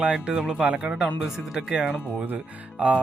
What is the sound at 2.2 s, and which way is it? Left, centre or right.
Speech, right.